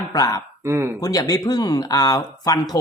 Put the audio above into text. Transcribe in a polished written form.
ปราบ คุณอย่าไปพึ่ง ฟันธ